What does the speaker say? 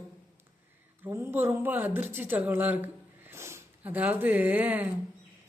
ரொம்ப ரொம்ப அதிர்ச்சி தகவலாக இருக்குது. அதாவது.